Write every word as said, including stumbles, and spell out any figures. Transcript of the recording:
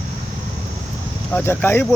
अच्छा, काही.